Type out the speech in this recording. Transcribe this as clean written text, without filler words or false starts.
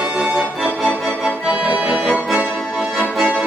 (no speech)